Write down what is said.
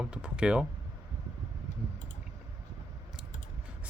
또 볼게요.